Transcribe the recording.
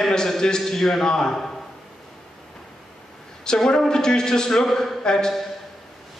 As it is to you and I. So what I want to do is just look at